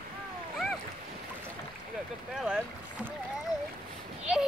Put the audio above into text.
You got good balance.